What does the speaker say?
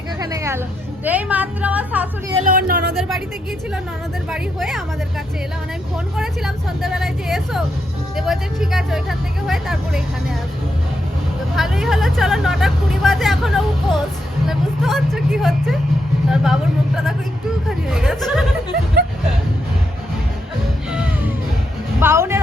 ওখানে গেল। তো এই মাত্র আমার শাশুড়ি এলো, ওর ননদের বাড়িতে গিয়েছিল, ননদের বাড়ি হয়ে আমাদের কাছে এলো। মানে আমি ফোন করেছিলাম সন্ধ্যাবেলায় যে এসো, যে বলছে ঠিক আছে ওইখান থেকে হয়ে তারপরে এখানে আসবো। তো ভালোই হলো, চলো 9:20 বাজে, এখনো উপোস, মানে বুঝতে পারছো কি হচ্ছে। তার বাবুর মুখটা দেখো একটুখানি হয়ে গেছে। বাউনের।